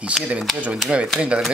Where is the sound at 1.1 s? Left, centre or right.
Centre.